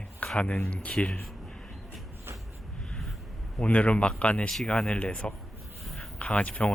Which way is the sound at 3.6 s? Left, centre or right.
Left.